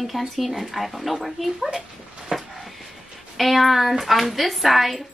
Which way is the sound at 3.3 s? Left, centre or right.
Centre.